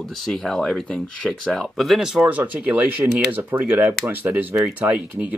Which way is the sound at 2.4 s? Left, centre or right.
Centre.